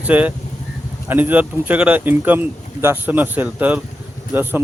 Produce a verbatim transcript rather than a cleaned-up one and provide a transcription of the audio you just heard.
आहे. आणि जर तुमच्याकडं इन्कम जास्त नसेल तर जर.